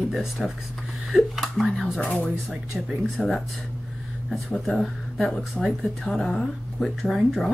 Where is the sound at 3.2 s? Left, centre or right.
Centre.